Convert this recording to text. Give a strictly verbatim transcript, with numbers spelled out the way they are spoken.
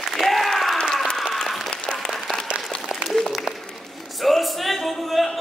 いやー、そしてここが。